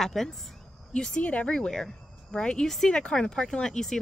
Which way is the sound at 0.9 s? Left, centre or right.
Centre.